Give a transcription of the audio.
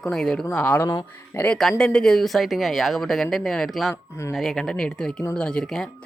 இதை எடுக்கணும், ஆடணும். நிறைய கண்டென்ட்டுக்கு யூஸ் ஆகிட்டுங்க. ஏகப்பட்ட கண்டென்ட் எடுக்கலாம். நிறைய கண்டென்ட் எடுத்து வைக்கணும்னு தான் வச்சுருக்கேன்.